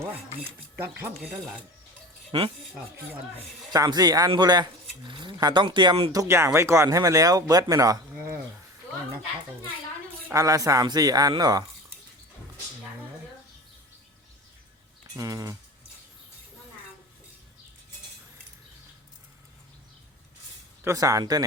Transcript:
ว่ามันตั้งค่ำก็ได้หลาย หืม สามสี่อัน สามสี่อันพูดเลย หาต้องเตรียมทุกอย่างไว้ก่อนให้มันแล้วเบิร์ดไหมเนาะ เออต้องนักพักเอา อันละสามสี่อันเหรอ เออ เจ้าสารตัวเนี่ย